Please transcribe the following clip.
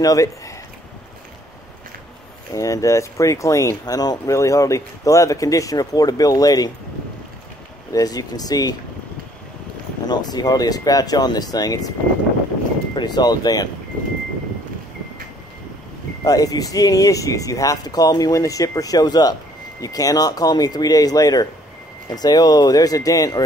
Of it, and it's pretty clean. I don't really hardly, they'll have a condition report, a bill of lading. But as you can see, I don't see hardly a scratch on this thing. It's a pretty solid van. If you see any issues, you have to call me when the shipper shows up. You cannot call me 3 days later and say, oh, there's a dent or